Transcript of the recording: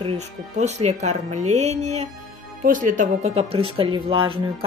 Крышку после кормления, после того, как опрыскали влажную.